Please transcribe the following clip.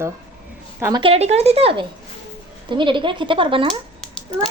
তো আমাকে রেডি করে দিতে হবে? তুমি রেডি করে খেতে পারবে না?